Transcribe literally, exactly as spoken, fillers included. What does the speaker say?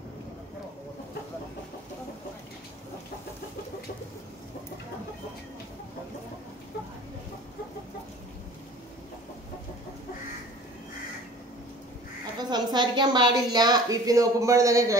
അപ്പൊ സംസാരിക്കാൻ പാടില്ല ബി പി നോക്കുമ്പോഴൊക്കെ.